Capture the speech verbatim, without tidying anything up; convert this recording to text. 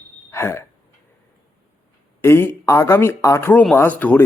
হ্যাঁ, এই আগামী আঠেরো মাস ধরে।